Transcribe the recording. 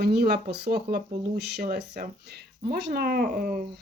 Посохла, полущилася. Можна.